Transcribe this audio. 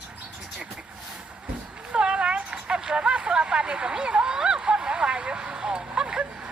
ตัวอะไรอันเกิดมาตัวปานนี้ก็มีเนาะคนยังว่าอยู่คนคือ